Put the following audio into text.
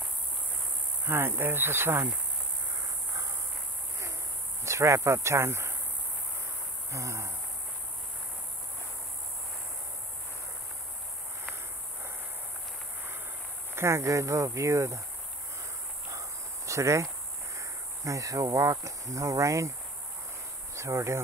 Alright, there's the sun. It's wrap up time. Kind of good little view of the today. Nice little walk, no rain. So we're doing.